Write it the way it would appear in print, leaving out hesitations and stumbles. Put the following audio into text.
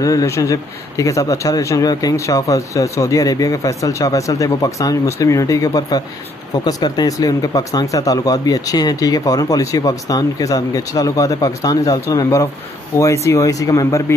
Relationship, ठीक है, सब अच्छा रिलेशनशिप है। किंग शाह सऊदी अरेबिया के फैसल शाह फैसल थे, वो पाकिस्तान मुस्लिम यूनिटी के ऊपर फोकस करते हैं, इसलिए उनके पाकिस्तान के साथ ताल्लुकात भी अच्छे हैं, ठीक है। फॉरेन पॉलिसी पाकिस्तान के साथ उनके अच्छे ताल्लुकात है। Pakistan is also member of OIC, OIC का मेंबर भी।